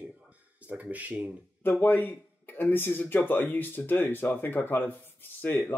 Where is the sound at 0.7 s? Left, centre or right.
Right.